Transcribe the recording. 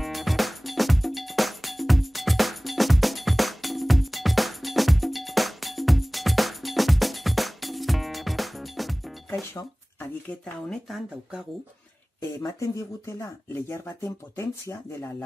Kaixo, ariketa honetan daukagu ematen digutela leiar baten potentzia dela.